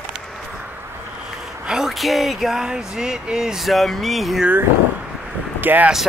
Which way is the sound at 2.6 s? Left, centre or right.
Centre.